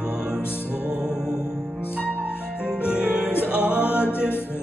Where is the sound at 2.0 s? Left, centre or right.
Left.